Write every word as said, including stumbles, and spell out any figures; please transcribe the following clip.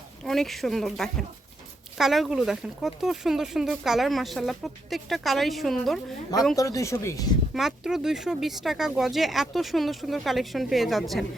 অনেক সুন্দর দেখেন কালারগুলো, দেখেন কত সুন্দর সুন্দর কালার মাশাআল্লাহ, প্রত্যেকটা কালারই সুন্দর। এবং মাত্র দুইশো বিশ। মাত্র দুইশো বিশ টাকা গজে এত সুন্দর সুন্দর কালেকশন পেয়ে যাচ্ছেন।